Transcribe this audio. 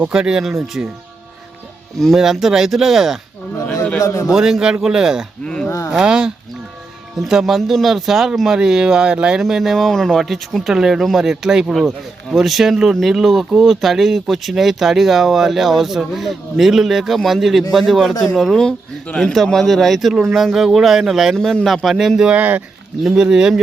1 గంటల నుంచి. మీరంతా రైతులే కదా, బోరింగ్ కాడుకోలే కదా? ఆ? ఇంతమంది ఉన్నారు సార్. మరి ఆ లైన్ మ్యాన్ ఏమో నన్ను పట్టించుకుంటలేడు. మరి ఎట్లా ఇప్పుడు? వర్షన్లు నీళ్లకు తడికి వచ్చినాయి, తడి కావాలి అవసరం. నీళ్లు లేక మంది ఇబ్బంది పడుతున్నారు. ఇంతమంది రైతులు ఉన్నాక కూడా ఆయన లైన్ మ్యాన్ నా పని ఏంది, మీరు ఏం?